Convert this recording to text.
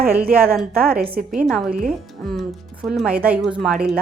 Healthy ಆದಂಥ recipe. ನಾವು ಇಲ್ಲಿ ಫುಲ್ ಮೈದಾ ಯೂಸ್ ಮಾಡಿಲ್ಲ.